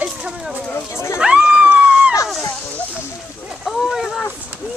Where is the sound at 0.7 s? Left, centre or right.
Left.